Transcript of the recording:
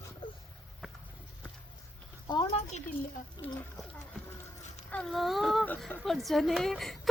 ഓണാക്കിയിട്ടില്ല. Hello, പഠിച്ചോനെ.